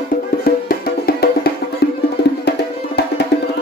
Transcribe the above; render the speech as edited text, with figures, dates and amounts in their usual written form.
(no speech)